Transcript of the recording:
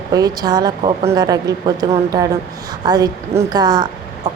పోయి చాలా కోపంగా రగిలిపోతూ ఉంటాడు. అది ఇంకా.